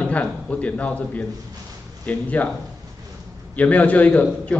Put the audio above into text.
你看我点到这边，点一下，有没有就一个就。